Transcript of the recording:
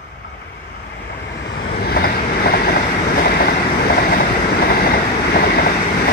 (no speech)